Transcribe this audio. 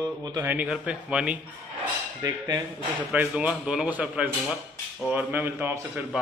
वो तो है नहीं घर पे, वानी देखते हैं, उसे सरप्राइज़ दूंगा, दोनों को सरप्राइज़ दूंगा। और मैं मिलता हूँ आपसे फिर बाद।